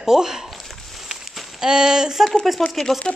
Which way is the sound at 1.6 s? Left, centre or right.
Centre.